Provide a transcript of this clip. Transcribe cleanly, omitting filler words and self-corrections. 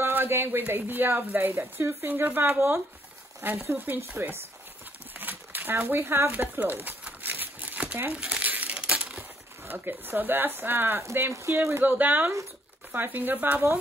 Go again with the idea of the 2 finger bubble and 2 pinch twist. And we have the close. Okay. Okay, so that's then here we go down, 5 finger bubble.